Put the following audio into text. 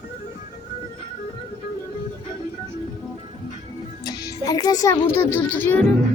Arkadaşlar, burada durduruyorum.